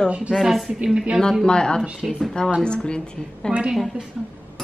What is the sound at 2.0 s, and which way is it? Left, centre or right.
Speech, centre.